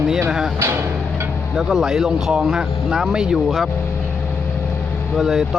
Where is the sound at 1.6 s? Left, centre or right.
Centre.